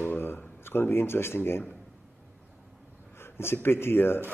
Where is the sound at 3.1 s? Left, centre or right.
Left.